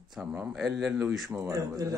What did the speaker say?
Tamam. Ellerinde uyuşma var mıydı?